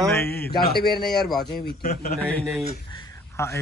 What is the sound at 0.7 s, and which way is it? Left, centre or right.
Speech, left.